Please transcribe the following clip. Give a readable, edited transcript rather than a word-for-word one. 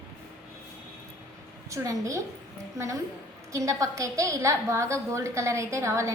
చూడండి, మనం కింద పక్క అయితే ఇలా బాగా గోల్డ్ కలర్ అయితే రావాలండి.